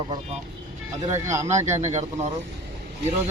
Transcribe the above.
పడతాం. అదే రకంగా అన్నా క్యాంటీన్ కడుతున్నారు. ఈరోజు.